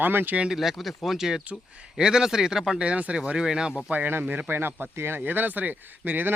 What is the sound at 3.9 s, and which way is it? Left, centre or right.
Speech, right.